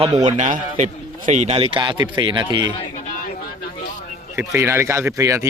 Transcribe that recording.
ข้อมูลนะ 14นาฬิกา14นาที14นาฬิกา14นาที